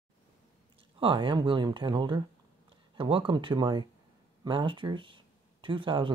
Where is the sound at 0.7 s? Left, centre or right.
Right.